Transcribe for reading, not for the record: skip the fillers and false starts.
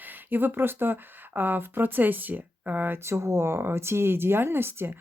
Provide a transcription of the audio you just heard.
І ви просто в процесі цієї діяльності.